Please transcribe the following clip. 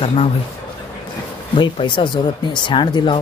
करना भाई। भाई पैसा ज़रूरत नहीं, सैंड दिलाओ।